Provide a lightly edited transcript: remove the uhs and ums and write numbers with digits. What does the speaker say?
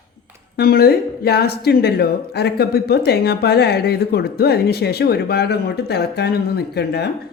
നമ്മൾ ലാസ്റ്റ് ഉണ്ടല്ലോ അരക്കപ്പ് ഇപ്പോൾ തേങ്ങാപ്പാൽ ആഡ് ചെയ്ത് കൊടുത്തു. അതിനുശേഷം ഒരുപാട് അങ്ങോട്ട് തിളക്കാനൊന്നും നിൽക്കണ്ട.